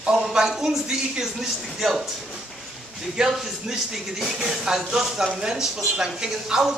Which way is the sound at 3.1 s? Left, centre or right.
Centre.